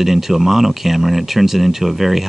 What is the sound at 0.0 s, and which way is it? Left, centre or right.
Speech, centre.